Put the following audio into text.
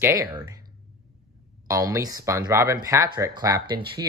Scared. Only SpongeBob and Patrick clapped and cheered.